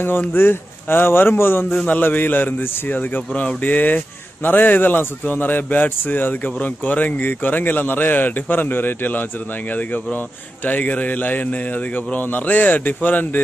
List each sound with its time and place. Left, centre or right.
0.0 s speech: left
10.6 s a man's voice: left